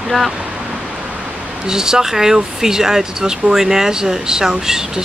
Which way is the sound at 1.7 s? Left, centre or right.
Centre.